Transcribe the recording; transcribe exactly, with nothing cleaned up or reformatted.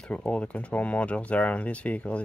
Through all the control modules that are on this vehicle.